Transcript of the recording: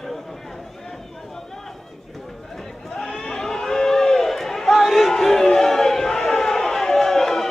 Dai, Ricky!